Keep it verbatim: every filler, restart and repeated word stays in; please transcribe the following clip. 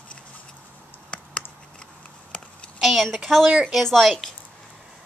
And the color is like